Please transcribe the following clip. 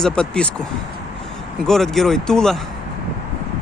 За подписку. Город-герой Тула.